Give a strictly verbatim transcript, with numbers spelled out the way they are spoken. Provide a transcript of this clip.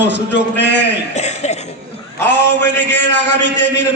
সুযোগ নেই। আওয়ামী লীগের আগামীতে।